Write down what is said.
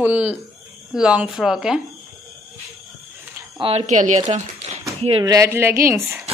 Full long frock है। और क्या लिया था, ये रेड लेगिंग्स।